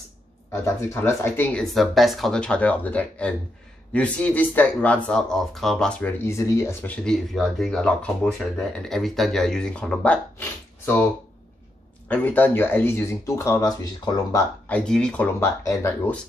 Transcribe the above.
Dancing Colors. I think it's the best counter charger of the deck, and you see this deck runs out of counter blast really easily, especially if you are doing a lot of combos here and there, and every turn you are using Colombard. So every turn you're at least using 2 counter blasts, which is Colombard, ideally Colombard and Night Rose.